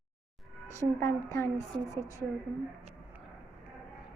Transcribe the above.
Şimdi ben bir tanesini seçiyorum.